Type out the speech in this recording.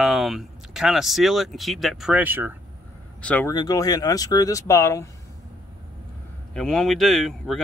Kind of seal it and keep that pressure. So we're going to go ahead and unscrew this bottom. And when we do, we're going